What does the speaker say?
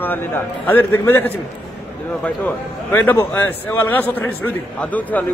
Adeer, degmadee ka timid? Baydhabo. Waa lagaa soo tarxiil Sacuudiga.